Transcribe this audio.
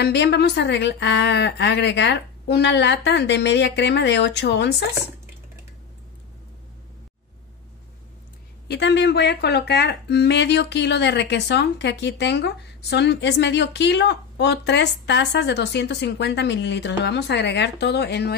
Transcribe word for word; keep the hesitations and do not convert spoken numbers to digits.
También vamos a, a agregar una lata de media crema de ocho onzas. Y también voy a colocar medio kilo de requesón que aquí tengo. Son, es medio kilo o tres tazas de doscientos cincuenta mililitros. Lo vamos a agregar todo en nuestro.